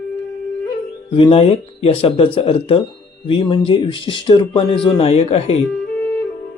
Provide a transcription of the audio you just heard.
विनायक या शब्दाचा अर्थ वि म्हणजे विशिष्ट रूपाने जो नायक आहे.